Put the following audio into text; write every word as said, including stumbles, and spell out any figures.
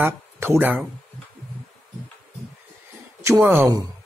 Thấu đáo. Trung Hoa Hồng.